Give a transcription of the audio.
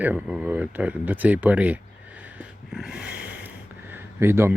До цієї пори відомі.